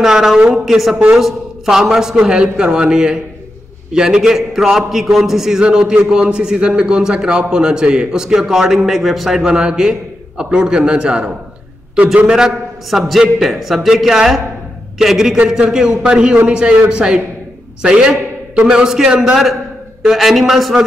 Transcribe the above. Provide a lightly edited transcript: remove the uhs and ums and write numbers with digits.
बना रहा हूं कि सपोज फार्मर्स को हेल्प करवानी है, यानी कि क्रॉप की कौन सी सीजन होती है, कौन सी सीजन में कौन सा क्रॉप होना चाहिए, उसके अकॉर्डिंग मैं एक वेबसाइट बना के अपलोड करना चाह रहा हूं। तो जो मेरा सब्जेक्ट है, सब्जेक्ट क्या है कि एग्रीकल्चर के ऊपर ही होनी चाहिए वेबसाइट, सही है। तो मैं उसके अंदर एनिमल्स।